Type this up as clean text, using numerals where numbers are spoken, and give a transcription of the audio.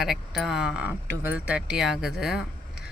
கரெக்டாக 12:30 ஆகுது.